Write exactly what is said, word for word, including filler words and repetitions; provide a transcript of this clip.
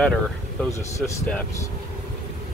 Better, those assist steps.